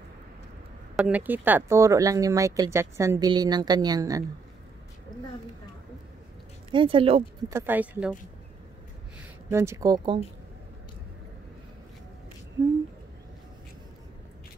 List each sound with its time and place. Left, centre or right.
0.9 s speech: centre
6.7 s speech: right
7.5 s speech: centre
9.5 s speech: centre